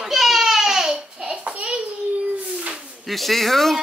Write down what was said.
You see who?